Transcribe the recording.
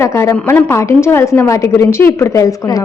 ప్రకారం మనం పాటించవలసిన వాటి గురించి ఇప్పుడు తెలుసుకుందాం.